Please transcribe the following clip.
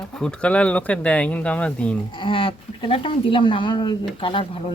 Food colour লোকে দেয়, কিন্তু আমরা দিইনি। হ্যাঁ, ফুড কালারটা আমি দিলাম না, আমার ওই কালার ভালো।